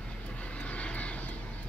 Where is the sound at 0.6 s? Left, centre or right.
Left.